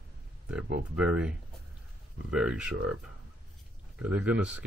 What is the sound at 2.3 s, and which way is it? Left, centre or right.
Speech, centre.